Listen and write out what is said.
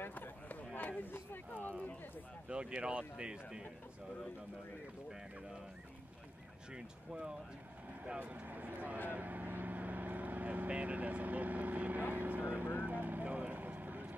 And they'll get all of today's data. So they'll know that it was banded on June 12, 2025, and banded as a local female bird, know that it was produced.